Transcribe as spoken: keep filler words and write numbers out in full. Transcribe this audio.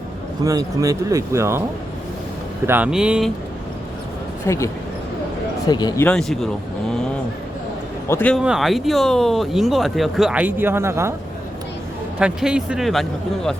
구멍이, 구멍이 뚫려 있고요. 그 다음이 세 개, 세 개 이런 식으로. 음. 어떻게 보면 아이디어인 것 같아요. 그 아이디어 하나가 참 케이스를 많이 바꾸는 것 같습니다.